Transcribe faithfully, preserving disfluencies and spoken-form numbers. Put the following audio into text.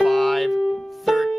five, thirteen.